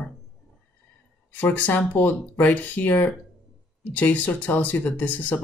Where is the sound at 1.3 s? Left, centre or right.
Left.